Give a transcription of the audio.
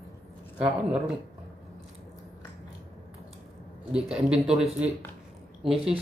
Kaon aron di ka inventory si Mrs.